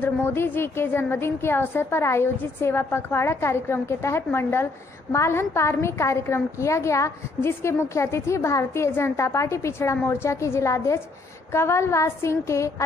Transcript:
मोदी जी के जन्मदिन के अवसर पर आयोजित सेवा पखवाड़ा कार्यक्रम के तहत मंडल माल्हनपार में कार्यक्रम किया गया, जिसके मुख्य अतिथि भारतीय जनता पार्टी पिछड़ा मोर्चा के जिलाध्यक्ष कंवलवास सिंह के।